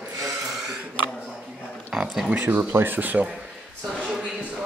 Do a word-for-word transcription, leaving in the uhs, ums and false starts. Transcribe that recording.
I think we should replace the sill. So should we just go